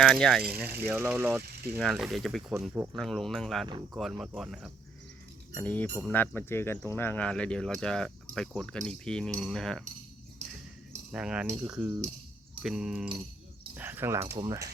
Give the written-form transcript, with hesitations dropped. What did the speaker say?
งานใหญ่นะเดี๋ยวเรารอทีมงานเลยเดี๋ยวจะไปขนพวกนั่งลงนั่งร้านอุปกรณ์มาก่อนนะครับ อันนี้ผมนัดมาเจอกันตรงหน้างานเลยเดี๋ยวเราจะไปขนกันอีกทีหนึ่งนะฮะ หน้างานนี้ก็คือเป็น ข้างหลังผมนะ